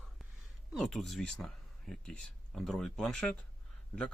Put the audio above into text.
Ну, тут, звісно, якийсь Android планшет для.